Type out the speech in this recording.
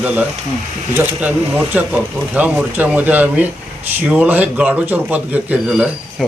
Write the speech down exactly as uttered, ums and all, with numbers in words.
आहे. त्याच्यासाठी आम्ही मोर्चा करतो. ह्या मोर्चामध्ये आम्ही शिवला हे गाढवाच्या रूपात गे- केलेलं आहे.